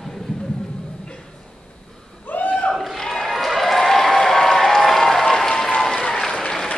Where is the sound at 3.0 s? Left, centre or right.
Centre.